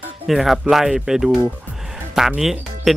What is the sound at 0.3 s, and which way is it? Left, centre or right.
Speech, centre.